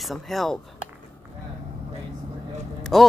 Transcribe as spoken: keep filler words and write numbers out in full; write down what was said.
Some help. Oh.